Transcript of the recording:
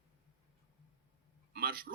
Маршрут.